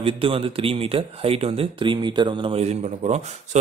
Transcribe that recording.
With வந்து 3 metre, height வந்து 3 metre வந்து நம்ம டிசைன் பண்ண போகிறோம். ஸோ.